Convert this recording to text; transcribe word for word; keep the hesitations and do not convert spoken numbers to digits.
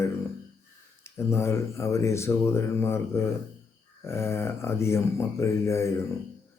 എന്നാൽ അവരെ സഹോദരന്മാർക്ക് അധികം മക്കളില്ലായിരുന്നു.